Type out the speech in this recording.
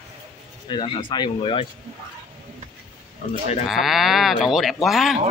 Đây là anh Hà Say mọi người ơi. Anh Hà Say đang sắp. À, trời ơi đẹp quá.